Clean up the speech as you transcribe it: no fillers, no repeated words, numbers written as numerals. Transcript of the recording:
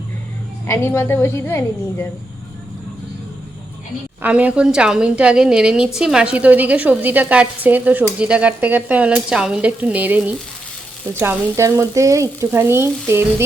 অ্যানির মাথায় বসিয়ে দেবো, অ্যানি নিয়ে যাবে। আমি এখন চাউমিনটা আগে নেড়ে নিচ্ছি। মাসি তো ওইদিকে সবজিটা কাটছে, তো সবজিটা কাটতে কাটতে আমি ভাবলাম চাউমিনটা একটু নেড়ে নিই। তো চাউমিনটার মধ্যে একটুখানি তেল দিয়ে।